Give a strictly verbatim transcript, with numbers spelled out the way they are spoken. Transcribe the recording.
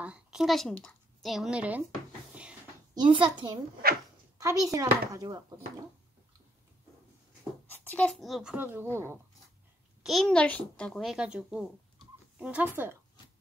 킹가십니다. 네, 오늘은 인싸템 팝잇을 한번 가지고 왔거든요. 스트레스도 풀어주고 게임도 할 수 있다고 해가지고 좀 샀어요.